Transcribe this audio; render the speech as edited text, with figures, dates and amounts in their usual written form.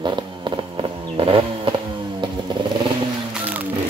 (no speech)